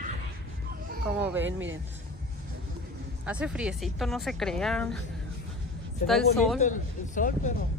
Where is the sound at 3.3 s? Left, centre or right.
Centre.